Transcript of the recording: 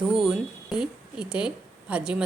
धुवून इथे भाजीमध्ये.